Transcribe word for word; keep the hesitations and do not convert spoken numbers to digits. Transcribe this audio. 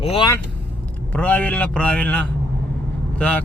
О, правильно, правильно. Так.